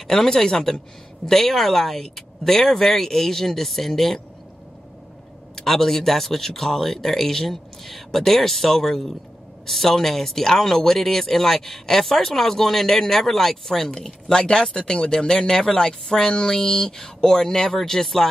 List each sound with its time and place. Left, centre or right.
0.0 s speech: centre
5.6 s speech: centre